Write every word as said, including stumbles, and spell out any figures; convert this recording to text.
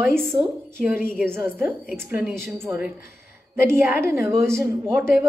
Why so? Here he gives us the explanation for it. That he had an aversion, whatever.